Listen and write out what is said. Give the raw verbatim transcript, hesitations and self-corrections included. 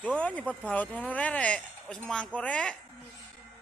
Duh, nyepot baut ngono rek. Wis mangko rek.